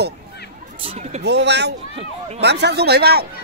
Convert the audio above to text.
Vô vào. Bám sát số 7 vào.